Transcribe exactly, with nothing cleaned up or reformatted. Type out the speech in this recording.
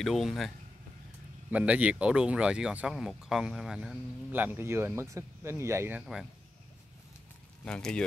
Đuông thôi. Mình đã diệt ổ đuông rồi, chỉ còn sót là một con thôi mà nó làm cái dừa mất sức đến như vậy đó các bạn. Nên cái dừa.